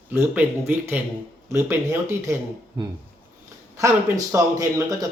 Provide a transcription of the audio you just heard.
หรือเป็น weak trend หรือเป็น healthy trend อืม ถ้ามันเป็น strong trend มันก็จะ